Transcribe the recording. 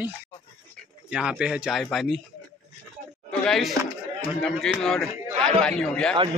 यहाँ पे है चाय पानी। तो गाइस नमकीन और चाय पानी हो गया।